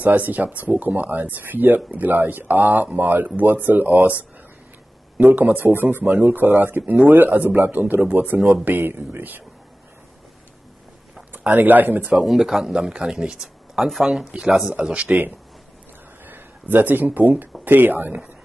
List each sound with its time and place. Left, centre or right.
0.0 s speech: right
11.3 s speech: right
12.3 s speech: centre
14.8 s speech: centre
15.0 s speech: right